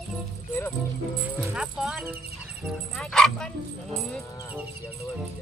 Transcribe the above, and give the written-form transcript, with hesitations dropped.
ครับก่อน นายครับก่อน เสียงด้วย